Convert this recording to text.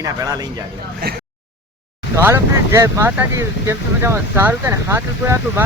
ભેળા લઈને જાજો. તો હાલો ફ્રેન્ડ, જય માતાજી, કેમ છો? મજામાં? સારું છે ને? હાથ કોઈ આપણું.